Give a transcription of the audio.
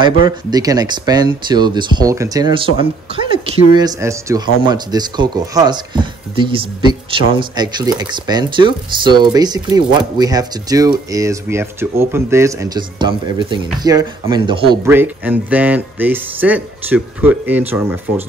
Fiber, they can expand till this whole container. So I'm kind of curious as to how much this cocoa husk, these big chunks actually expand to. So basically what we have to do is we have to open this and just dump everything in here. I mean the whole brick. And then they said to put in, sorry, my phone's